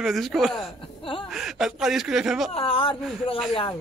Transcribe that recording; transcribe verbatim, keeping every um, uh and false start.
هذه شكون؟ هاد القضية شكون يفهمها؟ عارفين شكون غادي يعرف.